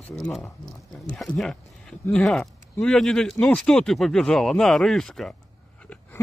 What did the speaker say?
На, на, ня, ня, ня. Ну я не... Ну что ты побежала? На, Рыжка.